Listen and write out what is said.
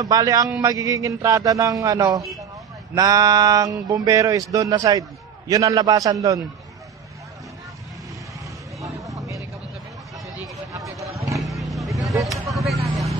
Bali ang magiging entrada ng ano ng bumbero is doon na side. Yun ang labasan doon.